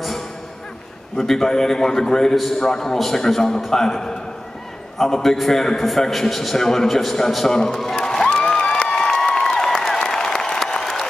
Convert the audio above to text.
Would be by adding one of the greatest rock and roll singers on the planet. I'm a big fan of perfection, so say hello to Jeff Scott Soto.